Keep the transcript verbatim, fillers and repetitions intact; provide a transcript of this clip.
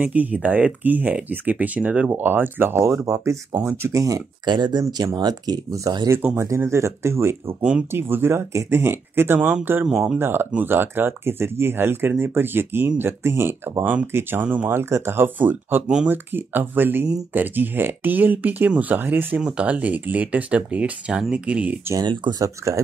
की हिदायत की है, जिसके पेश नज़र वो आज लाहौर वापस पहुंच चुके हैं। कालअदम जमात के मुजाहरे को मद्देनजर रखते हुए हुकूमती वुज़रा कहते हैं कि तमाम तर मामलात मुज़ाकरात के ज़रिए हल करने पर यकीन रखते हैं। अवाम के जान माल का तहफ़्फ़ुज़ हुकूमत की अव्वलीन तरजीह है। T L P के मुजाहरे से मुताल्लिक लेटेस्ट अपडेट्स जानने के लिए चैनल को सब्सक्राइब।